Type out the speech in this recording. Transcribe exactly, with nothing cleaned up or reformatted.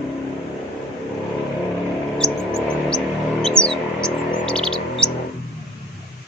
(no speech)